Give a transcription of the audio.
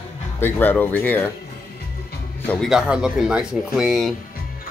Big Red over here. So we got her looking nice and clean.